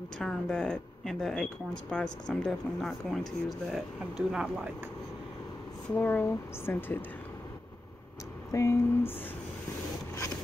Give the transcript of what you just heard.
Return that and that Acorn Spice because I'm definitely not going to use that. I do not like floral scented things.